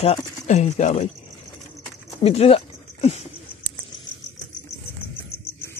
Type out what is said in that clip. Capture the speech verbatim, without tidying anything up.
এই যা ভাই, ভিতরে যা।